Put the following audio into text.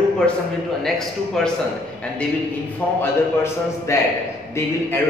Two person will to next two person and they will inform other persons that they will.